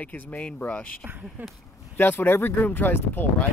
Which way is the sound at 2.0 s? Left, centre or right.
Left.